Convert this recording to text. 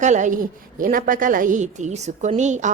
ఇనప కలయి తీసుకొని.